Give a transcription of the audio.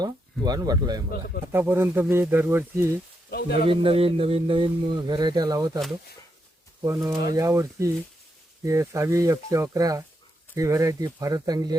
वाण वाटलं आहे मला. आतापर्यंत मी दरवर्षी नवीन नवीन नवीन नवीन व्हेरायट्या लावत आलो, पण यावर्षी हे सावी 111 ही व्हेरायटी फारच चांगली.